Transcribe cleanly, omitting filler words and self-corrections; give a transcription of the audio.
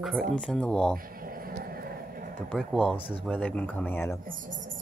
Curtains in the wall. The brick walls is where they've been coming out of.